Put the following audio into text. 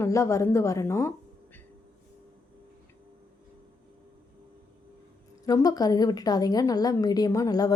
நல்லா வறுந்து வரணும். ரொம்ப கருக விட்டுடாதீங்க, நல்லா மீடியமாக நல்லா.